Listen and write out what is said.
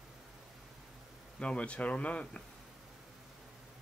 Not much head on that.